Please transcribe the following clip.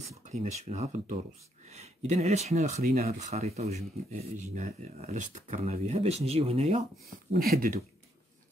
سبق لينا شفناها في الدروس. إذا علاش حنا خدينا هذه الخريطة وجبنا جينا، علاش ذكرنا بها؟ باش نجيو هنايا ونحددوا.